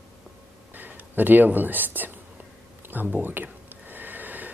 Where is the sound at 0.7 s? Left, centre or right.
Right.